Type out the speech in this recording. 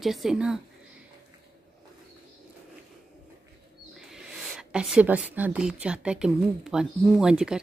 जैसे ना ऐसे बस ना दिल चाहता है कि मुंह अंज कर।